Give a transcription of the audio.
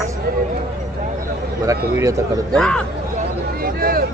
మరొక వీడియోతో కలుద్దాం.